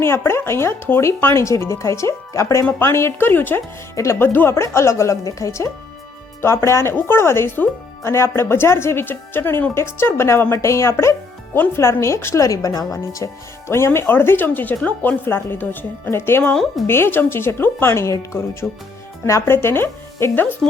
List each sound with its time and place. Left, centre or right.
0.0 s speech: left
13.7 s speech: left
16.4 s speech: centre
16.8 s speech: left